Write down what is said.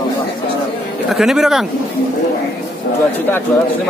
Regane piro, Kang? 2.250.000.